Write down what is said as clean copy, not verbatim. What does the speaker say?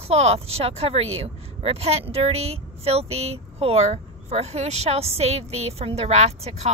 Cloth shall cover you. Repent, dirty, filthy whore, for who shall save thee from the wrath to come?